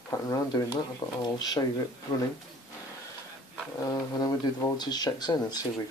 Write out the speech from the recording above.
Prattling around doing that, I'll show you it running, and then we'll do the voltage checks in and see what we